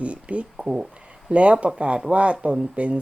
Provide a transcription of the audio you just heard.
ภิกขุ แล้วประกาศว่าตนเป็น